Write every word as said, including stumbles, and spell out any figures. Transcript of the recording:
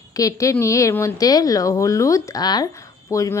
কেটে নিয়ে এর মধ্যে হলুদ আর পরিমাণ।